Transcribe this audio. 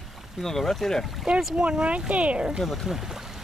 You're gonna go right there. There's one right there. Yeah, but come here.